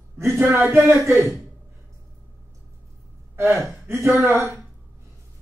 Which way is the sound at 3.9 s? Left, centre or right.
Right.